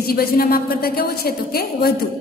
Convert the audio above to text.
બીજી બાજુના માપ કરતાં કેવું છે? તો કે વધુ.